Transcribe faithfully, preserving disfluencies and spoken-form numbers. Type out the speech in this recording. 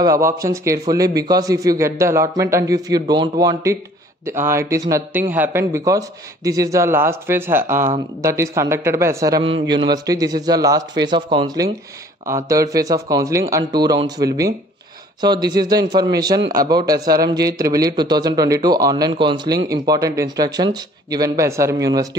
Web options carefully, because if you get the allotment and if you don't want it, uh, it is nothing happened, because this is the last phase um, that is conducted by S R M University. This is the last phase of counseling, uh, third phase of counseling, and two rounds will be. So this is the information about S R M J E triple E two thousand twenty-two online counseling important instructions given by S R M University.